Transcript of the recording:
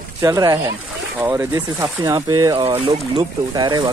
चल रहा है और जिस हिसाब से यहाँ पे लोग लुत्फ उठा रहे हैं।